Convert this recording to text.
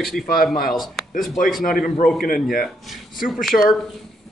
65 miles. This bike's not even broken in yet. Super sharp.